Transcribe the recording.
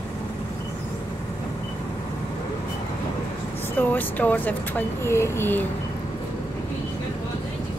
Slowest stores of 2018.